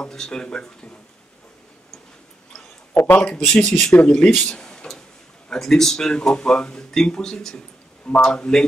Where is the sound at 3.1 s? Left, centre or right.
Centre.